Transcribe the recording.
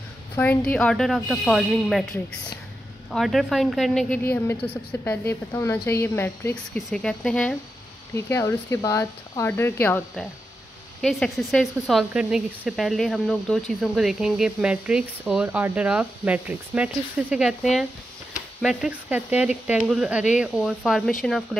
Find the order of the following matrix. Order find करने के लिए हमें तो सबसे पहले पता होना चाहिए मैट्रिक्स किसे कहते हैं, ठीक है, और उसके बाद ऑर्डर क्या होता है। इस एक्सरसाइज को सॉल्व करने से पहले हम लोग दो चीज़ों को देखेंगे, मैट्रिक्स और order of matrix. Matrix किसे कहते हैं? मैट्रिक्स कहते हैं रेक्टेंगुलर अरे और फॉर्मेशन ऑफ।